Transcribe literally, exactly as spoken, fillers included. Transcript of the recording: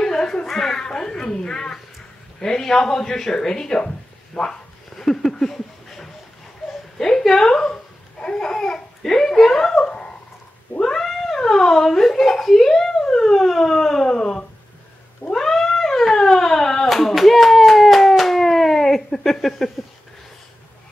That's what's so funny. Ready? I'll hold your shirt. Ready? Go. Walk. There you go. There you go. Wow, look at you. Wow. Yay!